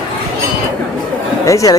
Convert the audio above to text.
Ei siellä.